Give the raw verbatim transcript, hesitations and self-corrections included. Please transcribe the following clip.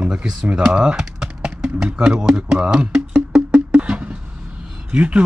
넣겠습니다. 밀가루 오백 그램. 유튜브.